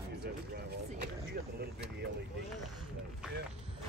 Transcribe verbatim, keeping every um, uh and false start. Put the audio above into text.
You got the little bitty L E D. Yeah.